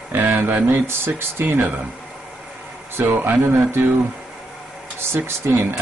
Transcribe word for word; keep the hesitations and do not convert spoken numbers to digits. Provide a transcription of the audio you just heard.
And I made sixteen of them. So I'm gonna do sixteen.